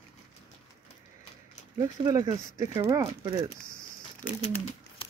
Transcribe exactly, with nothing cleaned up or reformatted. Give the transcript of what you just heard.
Looks a bit like a stick of rock, but it's doesn't.